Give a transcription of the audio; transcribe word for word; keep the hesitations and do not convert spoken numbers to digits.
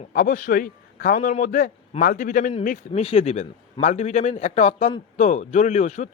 অবশ্যই খাওয়ানোর মধ্যে মাল্টিভিটামিন মিক্স মিশিয়ে দিবেন। মাল্টিভিটামিন একটা অত্যন্ত জরুরি ওষুধ।